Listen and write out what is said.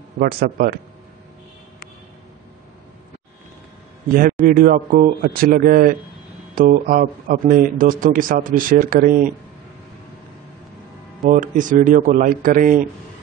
WhatsApp पर। यह video आपको अच्छी लगे तो आप अपने दोस्तों के साथ भी शेयर करें और इस वीडियो को लाइक करें।